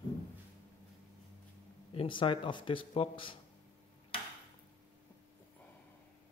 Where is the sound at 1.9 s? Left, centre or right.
Left.